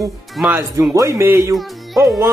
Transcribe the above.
Mais de 1,5 gol ou